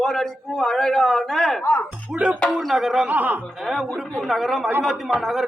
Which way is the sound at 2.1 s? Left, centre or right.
Centre.